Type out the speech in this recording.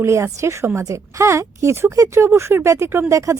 চলে আসছে সমাজে। হ্যাঁ, কিছু ক্ষেত্রে অবশ্যই ব্যতিক্রম দেখা।